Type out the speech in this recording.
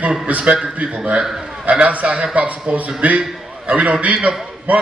Respecting people, man. And that's how hip-hop's supposed to be. And we don't need no money.